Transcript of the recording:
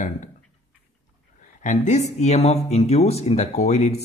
And this EMF induced in the coil is